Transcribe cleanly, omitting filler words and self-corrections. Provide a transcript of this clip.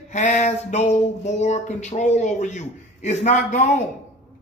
Has no more control over you. It's not gone.